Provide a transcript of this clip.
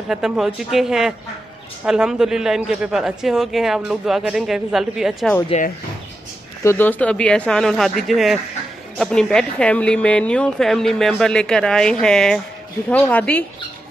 ख़त्म हो चुके हैं अल्हम्दुलिल्लाह, इनके पेपर अच्छे हो गए हैं। आप लोग दुआ करें कि रिज़ल्ट भी अच्छा हो जाए। तो दोस्तों अभी एहसान और हादी जो है अपनी पेट फैमिली में new family member लेकर आए हैं। दिखाओ हादी।